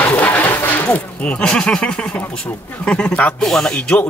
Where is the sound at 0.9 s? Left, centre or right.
Left.